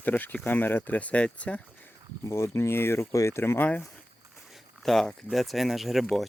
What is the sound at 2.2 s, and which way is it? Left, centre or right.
Speech, left.